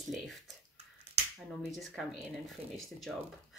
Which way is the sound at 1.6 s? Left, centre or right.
Centre.